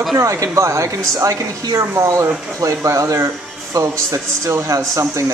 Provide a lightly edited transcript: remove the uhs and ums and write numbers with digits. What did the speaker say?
Bruckner I can buy. I can hear Mahler played by other folks that still has something.